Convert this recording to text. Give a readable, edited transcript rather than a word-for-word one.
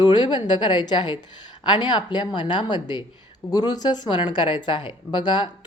डोळे बंद करायचे आहेत आणि आपल्या मनामध्ये गुरुचं स्मरण करायचं आहे. बघा.